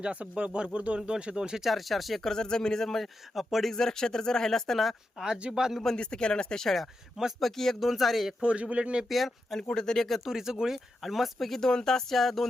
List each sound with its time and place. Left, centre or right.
0.0 s speech: right
1.6 s speech: centre
2.3 s speech: centre
3.8 s speech: centre
5.4 s speech: centre
5.7 s speech: centre
6.0 s speech: left
7.3 s speech: centre
8.4 s speech: right
9.0 s speech: centre
9.7 s speech: centre
10.2 s speech: centre
11.0 s speech: centre
12.1 s speech: centre